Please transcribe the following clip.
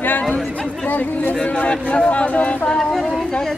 Geldiğiniz için teşekkür ederim. Ayaklarına sağlık.